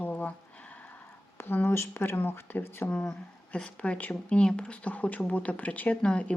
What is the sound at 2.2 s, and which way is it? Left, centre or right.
Speech, left.